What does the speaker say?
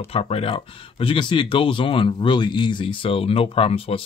Pop right out. But you can see it goes on really easy, so no problems whatsoever.